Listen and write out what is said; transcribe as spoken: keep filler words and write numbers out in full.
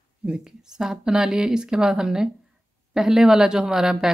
देखिए सात बना लिए। इसके बाद हमने पहले वाला जो हमारा बैक।